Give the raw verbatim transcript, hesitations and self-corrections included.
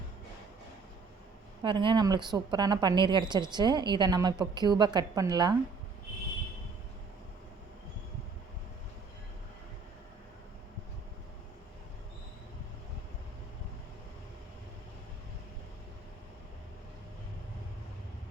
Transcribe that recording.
பாருங்கள், நம்மளுக்கு சூப்பரான பன்னீர் கிடச்சிருச்சு. இதை நம்ம இப்போ க்யூபாக கட் பண்ணலாம்.